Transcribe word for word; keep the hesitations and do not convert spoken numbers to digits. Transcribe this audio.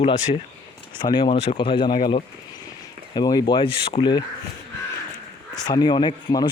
আছে, স্থানীয় মানুষের কথায় জানা গেল। এবং এই বয়েজ স্কুলে স্থানীয় অনেক মানুষ।